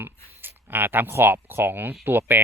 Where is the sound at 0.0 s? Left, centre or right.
Right.